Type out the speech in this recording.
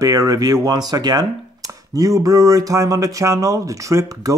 Beer review once again. New brewery time on the channel. The trip